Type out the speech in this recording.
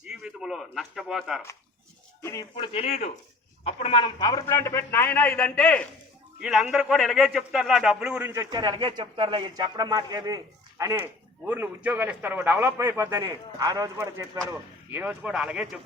జీవితంలో నష్టపోతారు. ఇది ఇప్పుడు తెలియదు. అప్పుడు మనం పవర్ ప్లాంట్ పెట్టి నాయనా ఇదంటే వీళ్ళందరూ కూడా ఎలాగే చెప్తారులా, డబ్బుల గురించి వచ్చారు ఎలాగే చెప్తారులా, వీళ్ళు చెప్పడం మాటేమి అని ఊరిని ఉద్యోగాలు ఇస్తారు, డెవలప్ అయిపోద్దని ఆ రోజు కూడా చెప్పారు. ఈ రోజు కూడా అలాగే చెప్తారు.